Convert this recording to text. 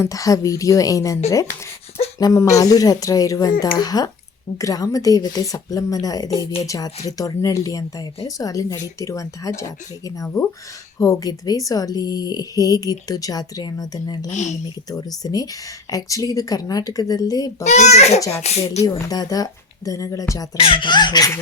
ಅಂತಹ ವಿಡಿಯೋ ಏನಂದರೆ, ನಮ್ಮ ಮಾಲೂರು ಹತ್ರ ಇರುವಂತಹ ಗ್ರಾಮ ದೇವತೆ ಸಪ್ಲಮ್ಮನ ದೇವಿಯ ಜಾತ್ರೆ ತೊರ್ನಹಳ್ಳಿ ಅಂತ ಇದೆ. ಸೊ ಅಲ್ಲಿ ನಡೀತಿರುವಂತಹ ಜಾತ್ರೆಗೆ ನಾವು ಹೋಗಿದ್ವಿ. ಸೊ ಅಲ್ಲಿ ಹೇಗಿತ್ತು ಜಾತ್ರೆ ಅನ್ನೋದನ್ನೆಲ್ಲ ನಾನು ನಿಮಗೆ ತೋರಿಸ್ತೀನಿ. ಆ್ಯಕ್ಚುಲಿ ಇದು ಕರ್ನಾಟಕದಲ್ಲಿ ಬಹುದೊಡ್ಡ ಜಾತ್ರೆಯಲ್ಲಿ ಒಂದಾದ ದನಗಳ ಜಾತ್ರೆ ಅಂತಲೇ ಹೇಳ್ಬೋದು.